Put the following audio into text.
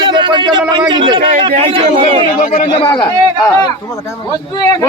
95ला मागितले. जोपर्यंत मागा. हा.